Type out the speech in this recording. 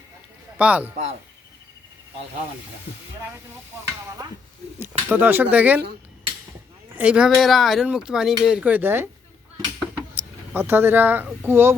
পাল। পাল। তো দর্শক দেখেন, এইভাবে এরা আয়রন মুক্ত পানি বের করে দেয়, অর্থাৎ এরা কুয়ো।